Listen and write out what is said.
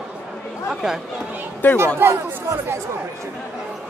Okay. Do one.